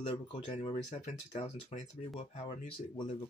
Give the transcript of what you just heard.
Lyrical, January 7, 2023, Willpower Music, Lyrical.